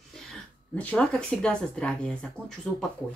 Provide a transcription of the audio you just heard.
Начала, как всегда, за здравие, закончу за упокой.